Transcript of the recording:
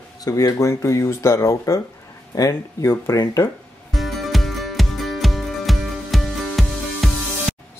So we are going to use the router and your printer.